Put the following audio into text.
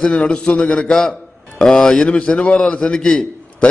శని నడుస్తుంది కనుక 8 శనివారాల శనికి.